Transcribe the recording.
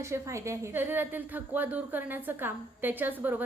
असे फायदे आहेत. शरीरातील थकवा दूर करण्याचं काम, त्याच्याच बरोबर.